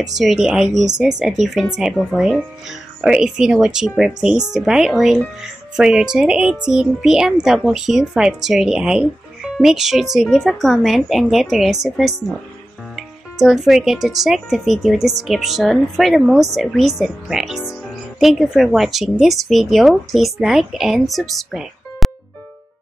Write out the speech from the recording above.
530i uses a different type of oil, or if you know a cheaper place to buy oil for your 2018 BMW 530i, make sure to leave a comment and let the rest of us know. Don't forget to check the video description for the most recent price. Thank you for watching this video. Please like and subscribe.